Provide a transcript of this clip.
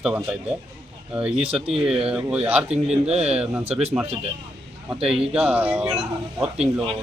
ತಗೊತಾ ಇದ್ದೆ. ಈ ಸತಿ 6 ತಿಂಗಳಿಂದ ನಾನು ಸರ್ವಿಸ್ ಮಾಡ್ತಿದ್ದೆ. ಮತ್ತು ಈಗ ಹೋದ ತಿಂಗಳು.